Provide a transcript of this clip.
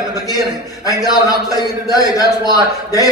In the beginning. And God, and I'll tell you today, that's why Daniel